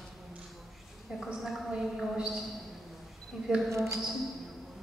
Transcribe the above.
Jako znak mojej miłości i wierności.